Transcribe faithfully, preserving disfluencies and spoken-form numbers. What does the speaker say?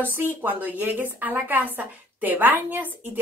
Sí, cuando llegues a la casa, te bañas y te